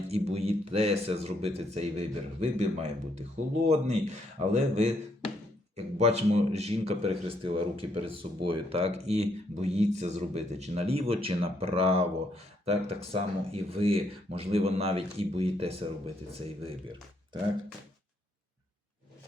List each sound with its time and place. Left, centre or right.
0.1 s speech: right